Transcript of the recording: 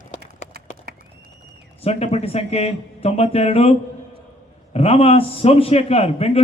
ಸೊಂಟಪಟ್ಟಿ ಸಂಖ್ಯೆ 92, ರಾಮ ಸೋಮಶೇಖರ್, ಬೆಂಗಳೂರು.